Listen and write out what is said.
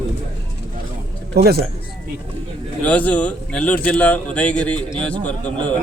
Okay sir. ఈరోజు నెల్లూరు జిల్లా ఉదయగిరి నియోజకవర్గంలో.